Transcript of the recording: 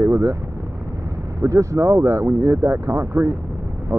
With it. But just know that when you hit that concrete, oh,